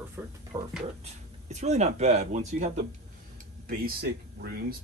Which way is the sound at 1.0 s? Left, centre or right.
Right.